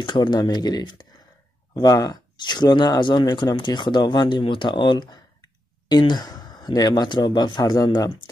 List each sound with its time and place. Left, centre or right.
0.0 s speech: left